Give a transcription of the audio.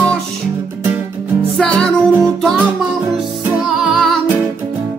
Sen unutamamışsan.